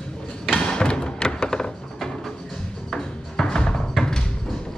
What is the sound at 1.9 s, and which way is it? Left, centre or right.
Music, centre.